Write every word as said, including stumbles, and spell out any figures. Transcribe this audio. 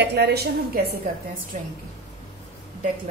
Declaration हम कैसे करते हैं स्ट्रिंग की?